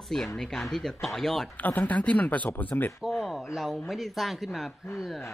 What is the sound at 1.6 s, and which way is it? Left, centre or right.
Speech, left.